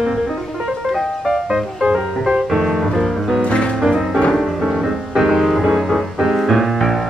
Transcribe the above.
(no speech)